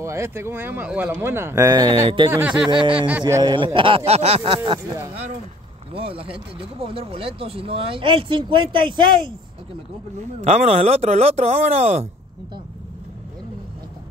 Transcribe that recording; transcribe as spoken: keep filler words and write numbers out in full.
O a este, ¿cómo se llama? O a la mona. Eh, qué coincidencia. Qué coincidencia. No, la gente, yo ocupo vender boletos si no hay. El cincuenta y seis. El que me compre el número. Vámonos, el otro, el otro, vámonos. ¿Dónde está? Bueno, ahí está.